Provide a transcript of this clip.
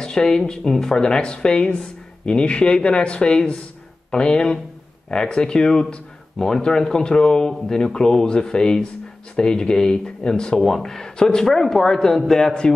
Change for the next phase, initiate the next phase, plan, execute, monitor and control, then you close the phase, stage gate, and so on. So it's very important that you